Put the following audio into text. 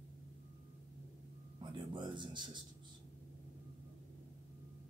My dear brothers and sisters.